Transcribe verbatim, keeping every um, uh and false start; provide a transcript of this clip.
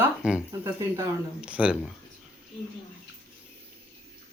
అంత తింటా ఉండం. సరేమ్మా.